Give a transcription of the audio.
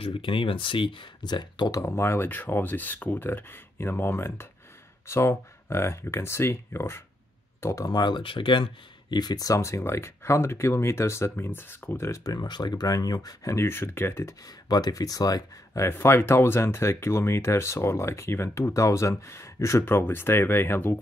We can even see the total mileage of this scooter in a moment. So you can see your total mileage again. If it's something like 100 kilometers, that means the scooter is pretty much like brand new and you should get it. But if it's like 5,000 kilometers or like even 2,000, you should probably stay away and look.